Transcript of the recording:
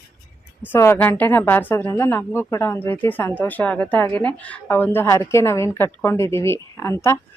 So ಆ ಗಂಟೆನ ಬಾರಿಸೋದ್ರಿಂದ ನಮಗೂ ಕೂಡ ಒಂದು ರೀತಿ ಸಂತೋಷ ಆಗುತ್ತೆ. ಹಾಗೆಯೇ ಆ ಒಂದು ಹರಕೆ ನಾವೇನು ಕಟ್ಕೊಂಡಿದ್ದೀವಿ ಅಂತ.